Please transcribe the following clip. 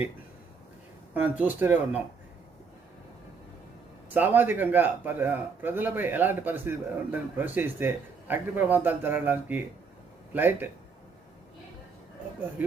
మనం చూస్తూనే ఉన్నాం. సామాజికంగా ప్రజలపై ఎలాంటి పరిస్థితి ఉందని పరిశీలిస్తే అగ్ని ప్రమాదాలు జరగడానికి ఫ్లైట్.